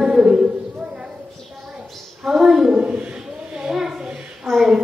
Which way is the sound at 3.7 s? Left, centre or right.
Centre.